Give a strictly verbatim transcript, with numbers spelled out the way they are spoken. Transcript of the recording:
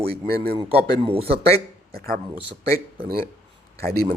อีกเมนูก็เป็นหมูสเต็กนะครับ หมูสเต็กตัวนี้ ขายดีเหมือน